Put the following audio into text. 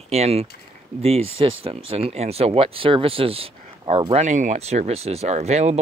in these systems. And so what services are running, what services are available.